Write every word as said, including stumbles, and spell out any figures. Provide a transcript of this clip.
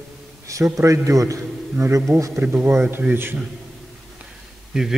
Все пройдет, но любовь пребывает вечно. И